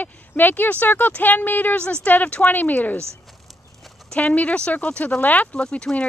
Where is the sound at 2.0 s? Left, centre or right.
Left.